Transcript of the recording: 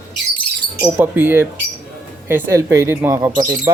OPA PF SL faded mga kapatid.